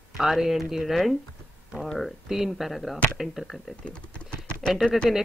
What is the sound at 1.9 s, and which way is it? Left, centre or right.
Speech, centre.